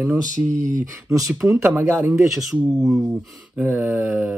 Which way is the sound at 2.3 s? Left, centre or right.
Centre.